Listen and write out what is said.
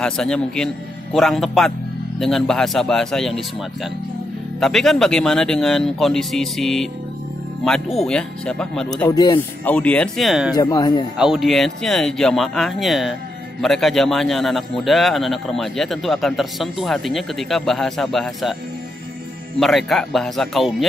Bahasanya mungkin kurang tepat dengan bahasa-bahasa yang disematkan. Tapi kan bagaimana dengan kondisi si mad'u ya? Siapa mad'u? Audiens. Audiensnya, jamaahnya. Audiensnya, jamaahnya. Mereka jamaahnya anak-anak muda, anak-anak remaja tentu akan tersentuh hatinya ketika bahasa-bahasa mereka, bahasa kaumnya.